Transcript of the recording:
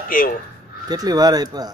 આવ્યો. કેટલી વાર આપ્યા?